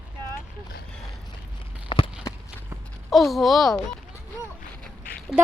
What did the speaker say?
Ого.